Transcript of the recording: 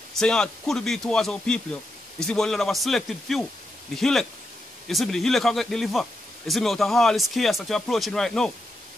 So your heart could be towards our people, you see, but Lord have a selected few. The elect. You see me, the elect can get delivered. You see me, out of all this chaos that you're approaching right now.